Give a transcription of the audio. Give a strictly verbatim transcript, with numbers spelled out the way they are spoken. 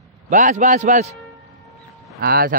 बस बस बस। हाँ।